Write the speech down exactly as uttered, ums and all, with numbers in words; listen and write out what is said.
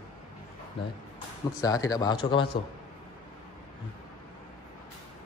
Đấy, mức giá thì đã báo cho các bác rồi.